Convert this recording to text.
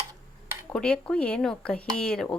ಕುಡಿಯೋಕ್ಕೂ ಏನು ಕಹಿ.